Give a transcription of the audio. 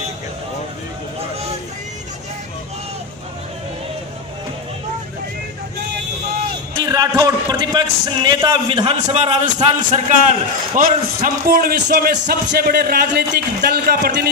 राठौड़, प्रतिपक्ष नेता, विधानसभा राजस्थान सरकार और संपूर्ण विश्व में सबसे बड़े राजनीतिक दल का प्रतिनिधि।